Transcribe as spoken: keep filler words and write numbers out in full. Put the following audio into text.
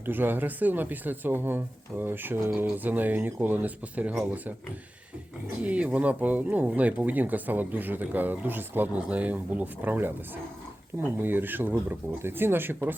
Дуже агресивна після цього, е, що за нею ніколи не спостерігалося. І вона по- ну, в неї поведінка стала дуже така, дуже складно з нею було вправлятися. Тому ми її вирішили вибракувати. Ці наші.